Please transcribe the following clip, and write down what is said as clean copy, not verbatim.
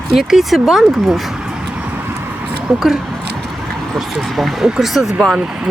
Який це банк був? Укрсоцбанк. Укрсоцбанк.